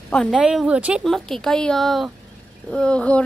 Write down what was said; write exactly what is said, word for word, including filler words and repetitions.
Còn đây vừa chết mất cái cây uh, uh,